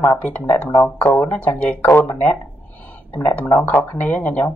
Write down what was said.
មកពីទំនាក់ទំនងកូនណា ចង់និយាយកូនម្នាក់ទំនាក់ទំនងខុសគ្នាញាតិញោម។